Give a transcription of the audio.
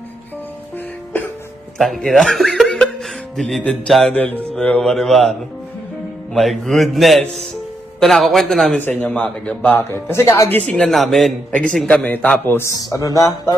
Tangina. Deleted channel. Pero Marimar. My goodness. Ito na, kukwento namin sa inyo mga kaga. Bakit? Kasi kakagising lang namin. Nagising kami, tapos, ano na?